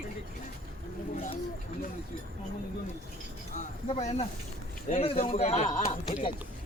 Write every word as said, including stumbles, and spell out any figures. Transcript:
இந்தப்பா என்ன? என்ன?